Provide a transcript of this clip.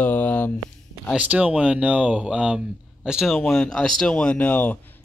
I still want to know. I still want to know.